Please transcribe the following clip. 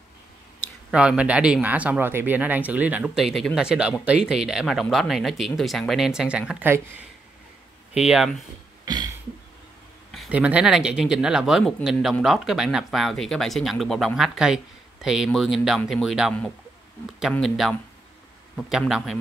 Rồi mình đã điền mã xong rồi thì bây giờ nó đang xử lý lệnh rút tiền, thì chúng ta sẽ đợi một tí thì để mà đồng DOT này nó chuyển từ sàn Binance sang sàn HK. Thì mình thấy nó đang chạy chương trình đó là với 1.000 đồng DOT các bạn nạp vào thì các bạn sẽ nhận được một đồng HK, thì 10.000 đồng thì 10 đồng, 100.000 đồng, 100 đồng thì.